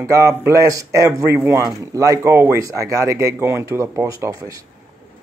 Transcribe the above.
God bless everyone. Like always, I got to get going to the post office.